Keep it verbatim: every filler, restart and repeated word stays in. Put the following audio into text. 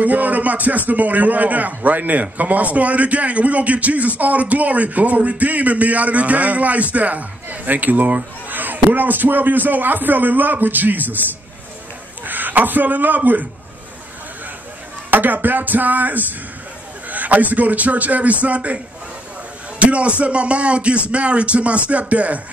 Word of my testimony right Come on. now. Right now. Come on. I started a gang, and we're going to give Jesus all the glory, glory for redeeming me out of the uh-huh. gang lifestyle. Thank you, Lord. When I was twelve years old, I fell in love with Jesus. I fell in love with him. I got baptized. I used to go to church every Sunday. Then all of a sudden, my mom gets married to my stepdad.